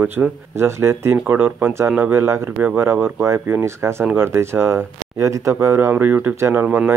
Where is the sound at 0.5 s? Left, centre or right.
Right.